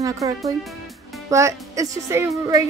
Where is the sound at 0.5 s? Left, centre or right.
Centre.